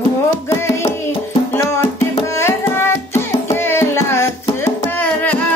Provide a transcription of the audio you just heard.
हो गई, लौट बारात कैलाश पर।